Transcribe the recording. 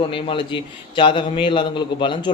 Namology, ஜாதகமே இல்லாதவங்களுக்கு பலன்.